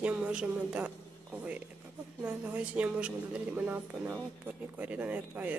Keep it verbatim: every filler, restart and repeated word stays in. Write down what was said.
Njom možemo da, ovo je, kako, na, zahvaljujući njom možemo da odredimo napon na otporniku R jedan, R dva i.